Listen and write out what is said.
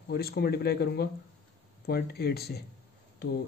और इसको मल्टीप्लाई करूँगा 0.8 से, तो।